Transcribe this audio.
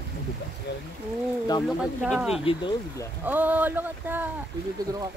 Oh, look at that. Ligid-ligid daw, bigla. Oh, look at that. Dito.